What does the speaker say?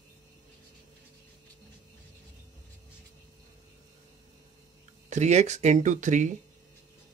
3x into 3.